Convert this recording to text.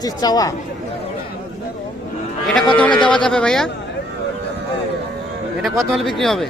চাওয়া। এটা কত হলে দেওয়া যাবে ভাইয়া? এটা কত হলে বিক্রি হবে?